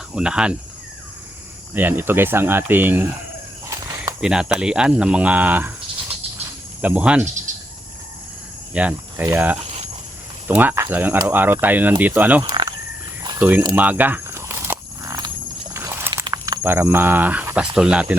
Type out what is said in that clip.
Unahan. Ayan, ito guys ang ating tinatalian ng mga damuhan. Ayan, kaya ito nga, talagang araw-araw tayo nandito ano, tuwing umaga para mapastol natin.